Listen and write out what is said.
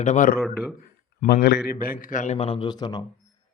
Nidamarru road, Mangalagiri bank colony మనం చూస్తున్నాం.